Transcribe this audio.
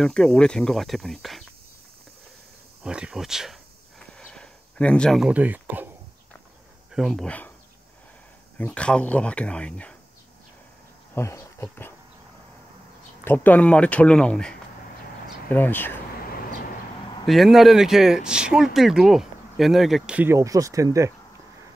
꽤 오래된 것 같아 보니까. 어디 보자. 냉장고도 있고. 이건 뭐야? 이건 가구가 밖에 나와 있냐? 아휴, 덥다. 덥다는 말이 절로 나오네. 이런 식으로. 옛날에는 이렇게 시골길도 옛날에 이렇게 길이 없었을 텐데.